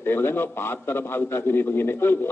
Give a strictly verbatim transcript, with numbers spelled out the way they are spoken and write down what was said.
එහෙම දැන් පාත්තර භාවිතා කිරීම කියන එක.